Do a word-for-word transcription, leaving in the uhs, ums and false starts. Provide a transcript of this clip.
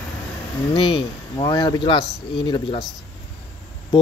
Ini mau yang lebih jelas, ini lebih jelas.